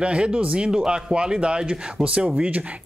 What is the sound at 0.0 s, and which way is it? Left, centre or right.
Speech, right.